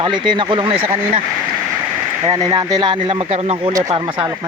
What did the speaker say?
Bali, ito yung nakulong na isa kanina. Kaya inaantay lang nila magkaroon ng cooler para masalok na.